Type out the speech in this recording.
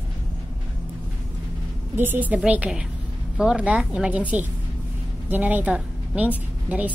This is the breaker for the emergency generator. Means there is